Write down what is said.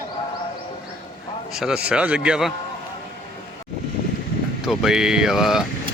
સરસ છે જગ્યા પણ. તો ભાઈ, હવે.